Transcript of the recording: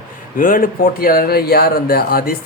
7 போட்டியாளர்கள் யார் அந்த அதிர்ஷ்ட